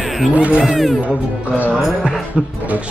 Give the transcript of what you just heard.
국물을 한입 먹어볼까?